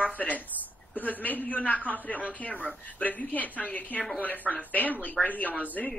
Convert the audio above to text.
Confidence. Because maybe you're not confident on camera, but if you can't turn your camera on in front of family right here on Zoom,